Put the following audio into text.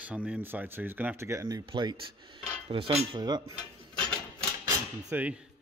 On the inside, so he's going to have to get a new plate. But essentially that, you can see,